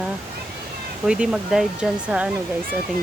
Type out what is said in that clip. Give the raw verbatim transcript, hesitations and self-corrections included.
Pwede mag-dive dyan sa ano guys, ating.